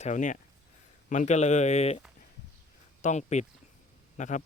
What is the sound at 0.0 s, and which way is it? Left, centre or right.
Speech, left.